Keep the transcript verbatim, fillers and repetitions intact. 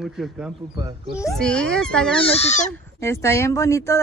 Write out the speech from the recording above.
Mucho campo para cosas. Sí, está grandecita. Está bien bonito.